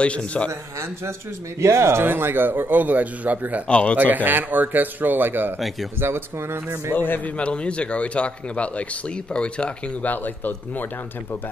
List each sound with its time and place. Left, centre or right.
0.0 s speech: left
1.9 s a man's voice: right
3.6 s speech: left
4.1 s a man's voice: right
5.9 s speech: right
7.0 s a man's voice: left
7.3 s speech: left
10.0 s a man's voice: left